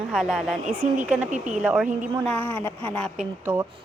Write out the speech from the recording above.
Halalan is hindi ka napipila or hindi mo nahahanap-hanapin to.